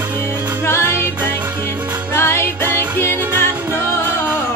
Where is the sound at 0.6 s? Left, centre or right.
Left.